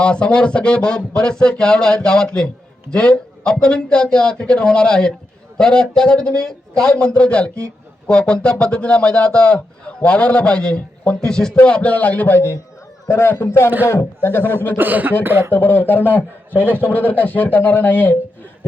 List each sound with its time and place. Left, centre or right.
0.0 s a man's voice: centre
13.1 s a man's voice: left
14.8 s speech: right
15.5 s a man's voice: left